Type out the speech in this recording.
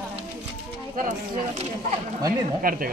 మండిందా?